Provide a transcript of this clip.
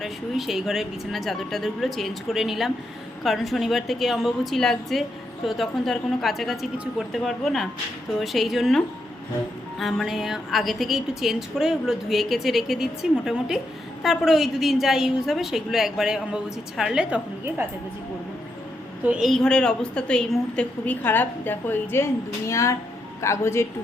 শুই সেই ঘরের বিছানা চাদর টাদরগুলো চেঞ্জ করে নিলাম, কারণ শনিবার থেকে অম্বুবাচী লাগছে, তো তখন তো আর কোনো কাছাকাছি কিছু করতে পারবো না। তো সেই জন্য মানে আগে থেকেই একটু চেঞ্জ করে ওগুলো ধুয়ে কেচে রেখে দিচ্ছি মোটামুটি। তারপরে ওই দুদিন যা ইউজ হবে সেগুলো একবারে অম্বুবাচী ছাড়লে তখন গিয়ে কাচাকুচি করবো। তো এই ঘরের অবস্থা তো এই মুহূর্তে খুবই খারাপ। দেখো এই যে দুনিয়ার কাগজের।